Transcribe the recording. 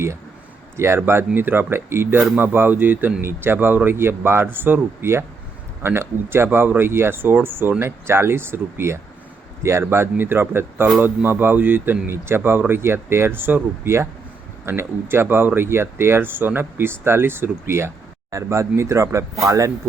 ત્યારબાદ મિત્રો, આપણે ઈડરમાં ભાવ જોઈએ તો નીચા ભાવ રહ્યા 1200 રૂપિયા અને ઊંચા ભાવ રહ્યા 1640 રૂપિયા. ત્યારબાદ મિત્રો, આપણે તલોદમાં ભાવ જોઈએ તો નીચા ભાવ રહ્યા 1300 રૂપિયા અને ઊંચા ભાવ રહ્યા 1345 રૂપિયા. ત્યારબાદ મિત્રો, આપણે પાલનપુર.